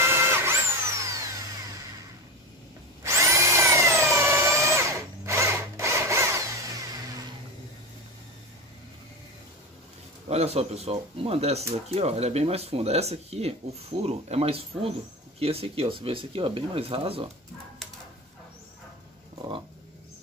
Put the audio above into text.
Olha só, pessoal, uma dessas aqui, ó, ela é bem mais funda. Essa aqui, o furo é mais fundo que esse aqui, ó. Você vê esse aqui, ó, bem mais raso, ó. Ó.